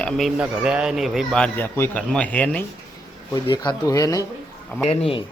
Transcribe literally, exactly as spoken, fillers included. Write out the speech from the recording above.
અમે એમના ઘરે આવ્યા નહીં ભાઈ, બહાર જ્યાં કોઈ ઘરમાં હે નહીં, કોઈ દેખાતું હે નહીં, અમે નહીં.